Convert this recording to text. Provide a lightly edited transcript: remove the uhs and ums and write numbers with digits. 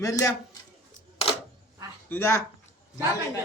મેલ લે. તું જા.